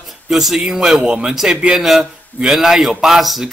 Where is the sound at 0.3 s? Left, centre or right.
Centre.